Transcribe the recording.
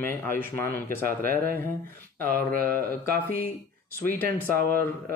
में आयुष्मान उनके साथ रह रहे हैं और काफ़ी sweet and sour.